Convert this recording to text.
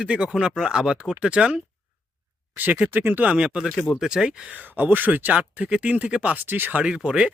যদি কখনো আপনারা আবাদ করতে চান, সেক্ষেত্রে কিন্তু আমি আপনাদেরকে বলতে চাই, অবশ্যই 3 থেকে 5টি শাড়ির পরে।